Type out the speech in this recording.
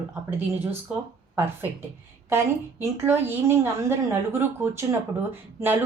అప్పుడు దీన్ని చూసుకో, పర్ఫెక్ట్. కానీ ఇంట్లో ఈవినింగ్ అందరూ నలుగురు కూర్చున్నప్పుడు.